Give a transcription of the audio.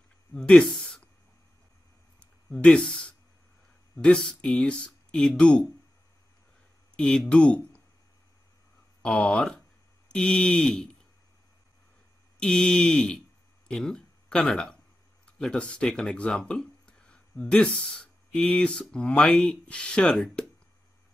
This. This. This is idu. Idu or E. E in Kannada. Let us take an example. This is my shirt.